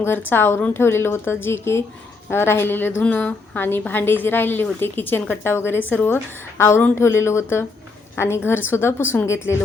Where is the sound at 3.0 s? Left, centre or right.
Centre.